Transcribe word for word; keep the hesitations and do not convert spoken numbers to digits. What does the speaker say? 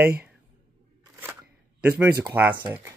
This movie's a classic.